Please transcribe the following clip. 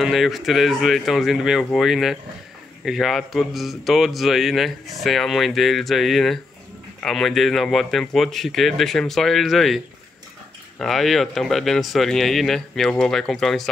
Aí os três leitãozinhos do meu avô aí, né? Já todos aí, né? Sem a mãe deles aí, né? A mãe deles nós botamos pro outro chiqueiro, deixamos só eles aí. Aí, ó, tão bebendo sorinho aí, né? Meu avô vai comprar um.